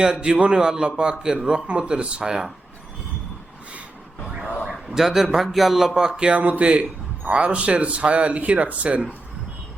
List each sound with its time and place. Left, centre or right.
0.0 s speech: centre
4.6 s speech: centre; by 9.0 s right